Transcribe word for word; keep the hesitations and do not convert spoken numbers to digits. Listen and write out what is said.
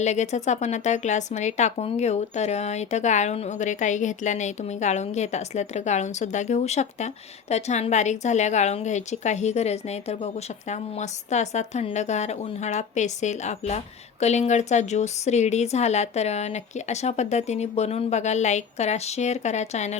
लगेचच आपण आता ग्लासमध्ये टाकून घेऊ. तर इथं गाळून वगैरे काही घेतलं नाही, तुम्ही गाळून घेत असलं तर गाळूनसुद्धा घेऊ शकता. तर छान बारीक झाल्या, गाळून घ्यायची काही गरज नाही. तर बघू शकता मस्त असा थंडगार उन्हाळा पेसेल आपला कलिंगडचा ज्यूस रेडी झाला. तर नक्की अशा पद्धतीने बनवून बघा, लाईक करा, शेअर करा चॅनल.